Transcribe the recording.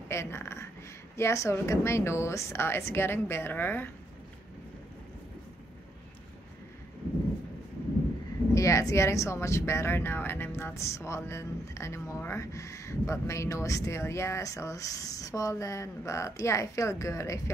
And yeah, so look at my nose. It's getting better. Yeah, it's getting so much better now, and I'm not swollen anymore. But my nose still, yeah, still swollen. But yeah, I feel good. I feel